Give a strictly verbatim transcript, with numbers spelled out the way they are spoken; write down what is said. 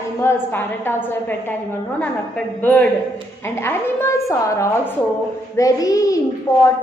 Animals, parrot also a pet animal, no, not a pet bird. And animals are also very important.